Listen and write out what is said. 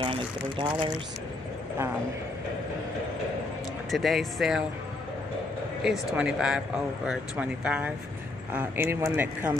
Only $3. Today's sale is 25 over 25. Anyone that comes